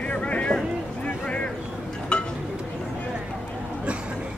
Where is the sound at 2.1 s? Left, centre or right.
Centre.